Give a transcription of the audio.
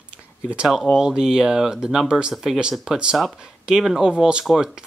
You can tell all the numbers, the figures it puts up. Gave it an overall score of